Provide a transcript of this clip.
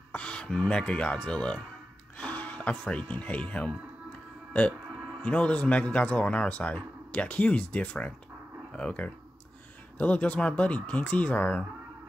Mechagodzilla. I freaking hate him. You know there's a Mechagodzilla on our side. Yeah, Kiri's different. Okay. So look, that's my buddy, King Caesar.